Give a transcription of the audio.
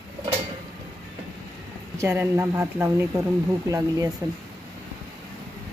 बिचाऱ्यांना भात लावणी करून भूक लागली असेल.